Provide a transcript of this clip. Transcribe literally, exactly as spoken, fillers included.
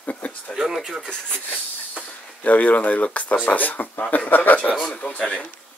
Yo no quiero que se quite. Ya vieron ahí lo que está pasando. Ah, pero está chingón entonces. Dale.